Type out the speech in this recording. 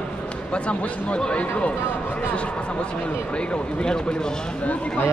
Пацан 8-0 проигрывал. Слышишь, пацан 8-0 проигрывал и выиграл болевым. Да.